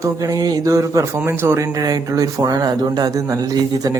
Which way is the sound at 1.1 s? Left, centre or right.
Right.